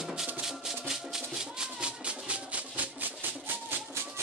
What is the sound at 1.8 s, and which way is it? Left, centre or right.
Music, right.